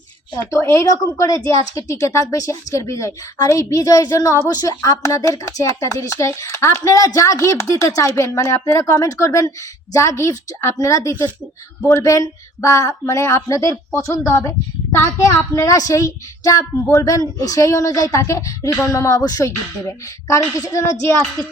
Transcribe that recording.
তো এইরকম করে যে আজকে টিকে থাকবে সে আজকের বিজয়। আর এই বিজয়ের জন্য অবশ্যই আপনাদের কাছে একটা জিনিস চাই, আপনারা যা গিফট দিতে চাইবেন, মানে আপনারা কমেন্ট করবেন যা গিফট আপনারা দিতে বলবেন বা মানে আপনাদের পছন্দ হবে তাকে আপনারা সেইটা বলবেন, সেই অনুযায়ী তাকে রিপন মামা অবশ্যই গিফট দেবে। কারণ কিছুর জন্য যে আজকে।